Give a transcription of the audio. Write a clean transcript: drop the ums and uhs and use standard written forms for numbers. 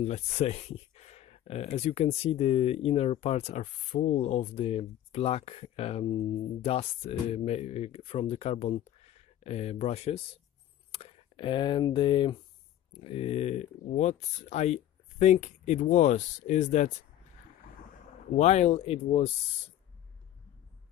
Let's say. As you can see, the inner parts are full of the black dust from the carbon brushes. And what I think it was is that while it was